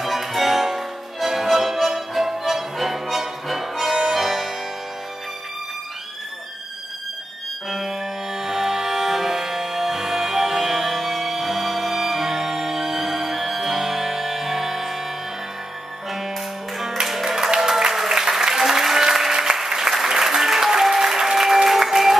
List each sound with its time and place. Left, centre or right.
0.0 s music: centre
7.7 s music: centre
16.7 s music: centre
18.5 s applause: centre
19.5 s applause: right
19.9 s applause: centre